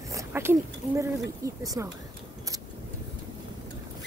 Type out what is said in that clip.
I can literally eat the snow.